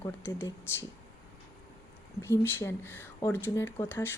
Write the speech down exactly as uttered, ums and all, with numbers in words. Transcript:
করতে দেখছি। ভীমসেন অর্জুনের কথা।